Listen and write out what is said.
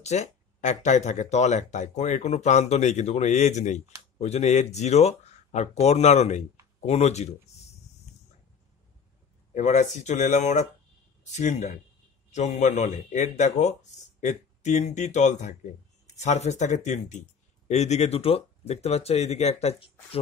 হচ্ছে একটাই থাকে, তল একটাই, এর কোনো প্রান্ত নেই, কিন্তু কোনো এজ নেই, ওই জন্য এর জিরো আর কর্নারও নেই, কোনো জিরো। এবার আসছি, চলে এলাম আমরা সিলিন্ডার, চোঙ বা নলে। এর দেখো, এর তিনটি তল থাকে, সারফেস থাকে তিনটি। এইদিকে দুটো দেখতে পাচ্ছ, এইদিকে একটা।